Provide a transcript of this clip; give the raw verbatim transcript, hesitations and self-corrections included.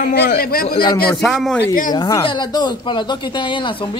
Eh, les voy a poner almorzamos y ajá. A las dos, para las dos que están ahí en la sombrilla.